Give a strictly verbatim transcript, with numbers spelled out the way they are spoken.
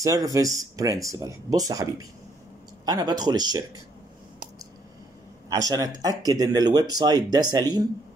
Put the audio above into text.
Service principle. بص يا حبيبي، أنا بدخل الشركة عشان اتاكد ان ال website ده سليم.